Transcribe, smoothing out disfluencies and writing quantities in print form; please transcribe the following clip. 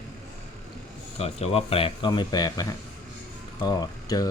ก็จะว่าแปลกก็ไม่แปลกนะฮะ ก็เจอ